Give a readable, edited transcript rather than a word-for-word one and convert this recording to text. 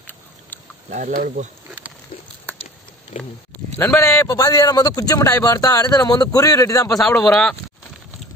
வேற லெவல் போ. நண்பனே, இப்போ பார்த்தீங்கன்னா நம்ம வந்து குச்சி மிட்டாய் பார்த்தா அடுத்து நம்ம வந்து குருவி ரொட்டி தான் இப்போ சாப்பிட போகிறோம்.